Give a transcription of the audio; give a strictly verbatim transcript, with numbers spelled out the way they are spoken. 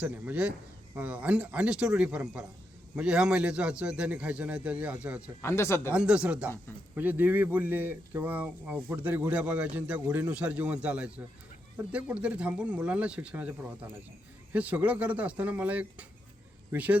नाही म्हणजे अ, अन अनिष्ट रूढी परंपरा, म्हणजे ह्या महिलेचं हाचं त्याने खायचं नाही, त्याचे हाचं हाचं अंधश्रद्धा. अंधश्रद्धा म्हणजे देवी बोलले किंवा अ, कुठेतरी घोड्या बघायची आणि त्या घोडीनुसार जीवन चालायचं, तर ते कुठेतरी थांबून मुलांना शिक्षणाच्या प्रवाहात आणायचं. हे सगळं करत असताना मला एक विषय.